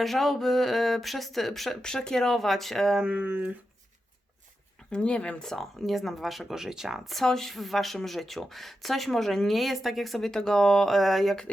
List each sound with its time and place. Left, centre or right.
0.0 s speech: centre
3.2 s a sound: right
4.9 s speech: left
5.4 s speech: centre